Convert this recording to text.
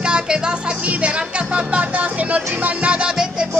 Que vas aquí de marca zapatas, que no riman nada, vete.